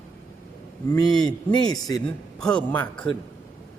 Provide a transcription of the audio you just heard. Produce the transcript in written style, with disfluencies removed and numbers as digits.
มีหนี้สินเพิ่มมากขึ้น